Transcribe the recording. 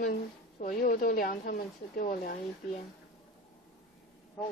们左右都量，他们只给我量一边。